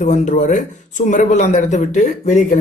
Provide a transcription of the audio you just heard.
வந்துருவாரு. ஸோ மிரபல் அந்த இடத்த விட்டு வெளியே கிளம்பி.